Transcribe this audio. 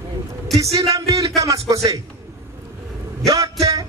92 kama sikosei, yote.